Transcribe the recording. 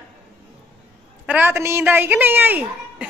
रात नींद आई कि नहीं आई?